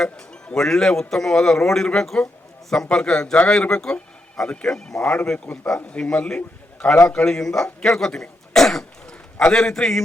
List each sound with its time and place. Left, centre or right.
0.0 s a man's voice: centre
7.3 s throat clearing: centre
9.5 s a man's voice: centre